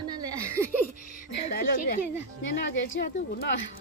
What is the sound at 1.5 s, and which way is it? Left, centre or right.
Speech, left.